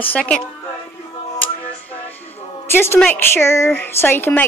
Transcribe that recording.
A second. Just to make sure, so you can make